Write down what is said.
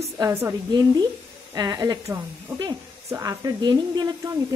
Gain the electron. Okay, so after gaining the electron, you can